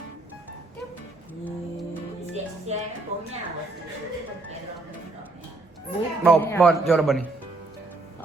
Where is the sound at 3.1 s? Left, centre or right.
Centre.